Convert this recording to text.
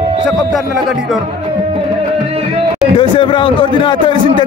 Jacob daan na Laga Ndidor. Deuxième round, ordinateur usine.